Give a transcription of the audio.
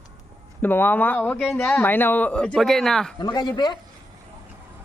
మా మామ. ఓకే. మైనా ఓకేనా? నిమ్మకాయ చెప్పి.